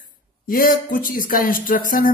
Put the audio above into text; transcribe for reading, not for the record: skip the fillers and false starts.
ये कुछ इसका इंस्ट्रक्शन है।